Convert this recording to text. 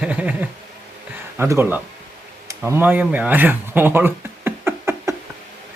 അത് കൊള്ളാം. അമ്മായിയമ്മ ആരാ മോള്?